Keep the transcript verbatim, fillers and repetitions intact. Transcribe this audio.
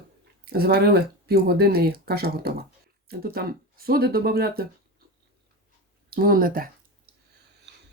Зварили півгодини, і каша готова. А тут там соди додати, воно не те.